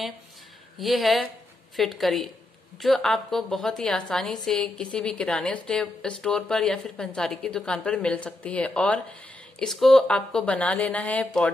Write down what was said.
ये है फिटकरी, जो आपको बहुत ही आसानी से किसी भी किराने स्टोर पर या फिर पंसारी की दुकान पर मिल सकती है। और इसको आपको बना लेना है।